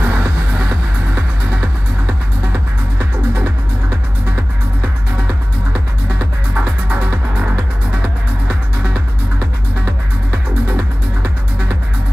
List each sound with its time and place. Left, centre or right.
0.0 s music: right
6.1 s music: right